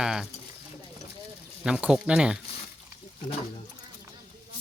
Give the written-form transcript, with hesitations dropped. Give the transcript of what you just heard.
น้ำครกนะเนี่ย อันนั้นอยู่แล้ว